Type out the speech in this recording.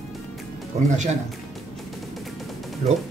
Con una llana. Lo